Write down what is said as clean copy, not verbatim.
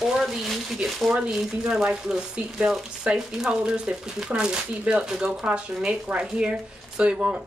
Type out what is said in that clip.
Four of these, you get four of these. These are like little seatbelt safety holders that you put on your seatbelt to go across your neck right here so it won't